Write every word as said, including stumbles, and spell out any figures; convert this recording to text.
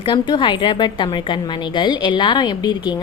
Welcome to Hyderabad Tamil கண்மணிகள். எல்லாரும் எப்படி இருக்கீங்க?